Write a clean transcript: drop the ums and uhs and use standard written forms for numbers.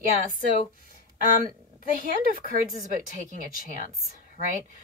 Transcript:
Yeah, so the Hand of Cards is about taking a chance, right?